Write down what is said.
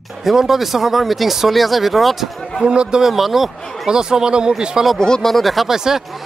হিমন্ত বিশ্ব শৰ্মাৰ মিটিং চলি আছে ভিতৰত, পূৰ্ণোদ্যমে মানুহ, অজস্ৰ মানুহ, মোৰ পিছফালেও বহুত মানুহ দেখা পাইছে।